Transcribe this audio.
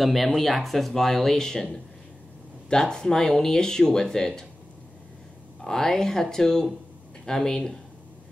A memory access violation. That's my only issue with it. I had to, I mean,